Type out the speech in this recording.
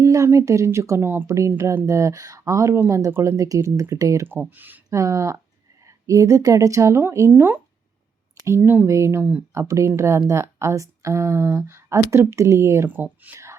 எல்லாமே தெரிஞ்சுக்கணும் அப்படின்ற அந்த ஆர்வம் அந்த குழந்தைக்கு இருந்துக்கிட்டே இருக்கும். எது கிடைச்சாலும் இன்னும் இன்னும் வேணும் அப்படின்ற அந்த அதிருப்திலேயே இருக்கும்.